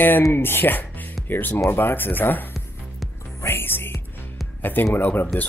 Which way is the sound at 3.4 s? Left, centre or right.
Left.